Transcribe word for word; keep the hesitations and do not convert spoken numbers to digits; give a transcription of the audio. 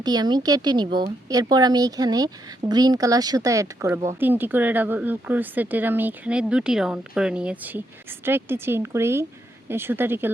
আমি কেটে নিব। এরপর আমি এখানে গ্রিন কালার সুতা অ্যাড করব। তিনটি করে ডাবল ক্রোশেটের আমি এখানে দুটি রাউন্ড করে নিয়েছি। এক্সট্রা একটি চেইন করেই সুতাটিকে।